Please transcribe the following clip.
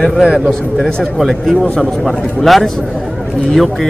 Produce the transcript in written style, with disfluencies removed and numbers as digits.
Los intereses colectivos a los particulares, y yo que